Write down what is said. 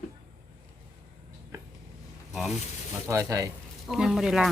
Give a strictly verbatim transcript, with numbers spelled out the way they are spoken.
หอมมาซอยใส่ ยังไม่ได้ล้าง